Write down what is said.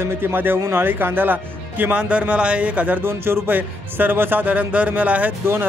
समितीमध्ये उन्हाळी कांद्याला किमान दर मिळाला आहे 1200 रुपये, सर्वसाधारण दर मिळाला आहे दोन.